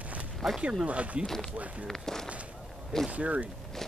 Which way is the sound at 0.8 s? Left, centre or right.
Right.